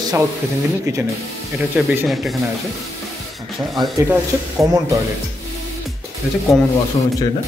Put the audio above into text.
South facing কিন্তু কিচেনের। এটা হচ্ছে বেসিন একটা এখানে আছে। আচ্ছা, আর এটা হচ্ছে কমন টয়লেট, এটা হচ্ছে কমন ওয়াশরুম হচ্ছে এটা।